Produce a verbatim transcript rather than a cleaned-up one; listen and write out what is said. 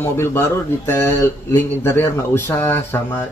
Mobil baru detailing interior nggak usah, sama.